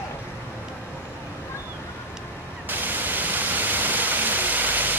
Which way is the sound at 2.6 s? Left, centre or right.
Right.